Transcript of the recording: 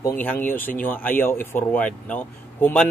Kung ihangyo sa inyo, ayaw i-forward, no? Human.